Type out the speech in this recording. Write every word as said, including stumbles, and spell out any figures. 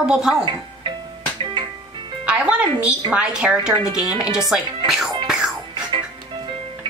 Poem. I want to meet my character in the game and just like, pew, pew.